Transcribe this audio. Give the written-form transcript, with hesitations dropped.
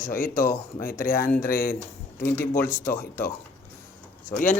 So ito, may 320 volts to ito. So yan.